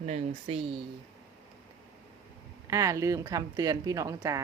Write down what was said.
14ลืมคำเตือนพี่น้องจ๋า